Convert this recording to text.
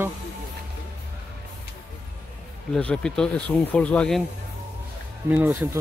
Les repito, es un Volkswagen 1900.